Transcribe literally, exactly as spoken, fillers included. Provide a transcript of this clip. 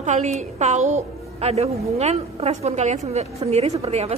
Kali tahu ada hubungan, respon kalian sendiri seperti apa?